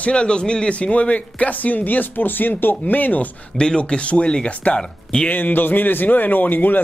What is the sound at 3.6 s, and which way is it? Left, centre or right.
Speech, centre.